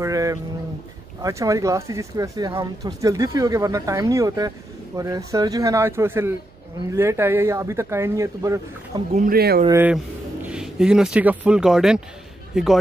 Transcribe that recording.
और आज हमारी क्लास थी जिसकी वजह से हम थोड़ा जल्दी फ्री हो गए, वरना टाइम नहीं होता है। और सर जो है ना आज थोड़े से लेट आए या अभी तक आए नहीं है, तो पर हम घूम रहे हैं। और ये यूनिवर्सिटी का फुल गार्डन, ये।